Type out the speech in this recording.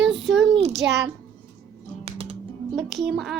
Sürmeyeceğim. Bakayım.